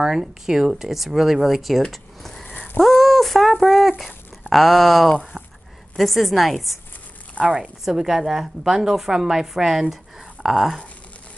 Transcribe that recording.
Cute. It's really, really cute. Oh, fabric. Oh, this is nice. All right, so we got a bundle from my friend.